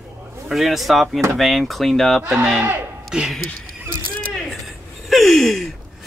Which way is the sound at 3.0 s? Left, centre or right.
Centre.